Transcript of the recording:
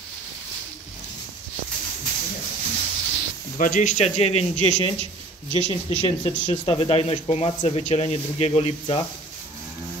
29, 10, 10 300 wydajność po matce, wycielenie 2 lipca.